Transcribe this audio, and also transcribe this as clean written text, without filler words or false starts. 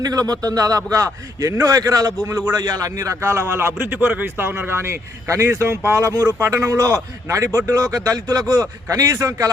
మొత్తం దాదాపుగా ఎన్నో ఎకరాల భూములు కూడా ఇవాళ అన్ని రకాల వాళ్ళ అభివృద్ధి కొరకు ఇస్తా ఉన్నారు. కానీ కనీసం పాలమూరు పట్టణంలో నడిబొడ్డులో ఒక దళితులకు కనీసం.